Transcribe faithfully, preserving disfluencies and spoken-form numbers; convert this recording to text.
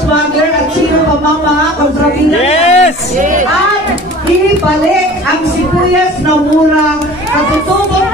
Smuggler at sino pa mang mga kontrabida. Yes! At ibalik ang sibuyas na mura, katutubong.